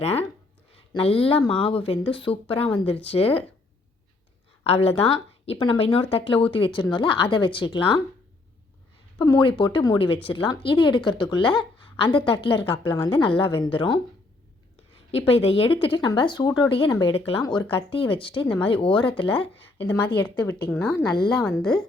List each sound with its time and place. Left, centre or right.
0.0 s speech: left
4.6 s speech: left
9.1 s speech: centre
15.3 s speech: left
19.8 s a woman's voice: centre